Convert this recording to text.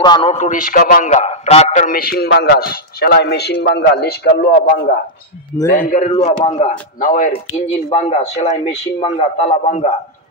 পুরান auto rickshaw ভাঙ্গা, tractor machine ভাঙ্গা, সেলাই মেশিন ভাঙ্গা, লিস্কার লোহা ভাঙ্গা, ভ্যান গাড়ির লোহা ভাঙ্গা, নাওয়ের ইঞ্জিন ভাঙ্গা, সেলাই মেশিন ভাঙ্গা, তালা ভাঙ্গা।